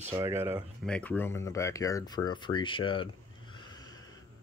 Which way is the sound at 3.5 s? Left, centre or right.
Centre.